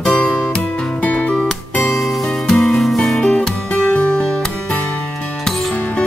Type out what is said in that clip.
(no speech)